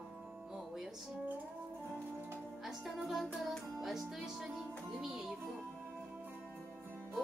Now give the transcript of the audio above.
もうおよし。明日の晩からわしと一緒に海へ行こう。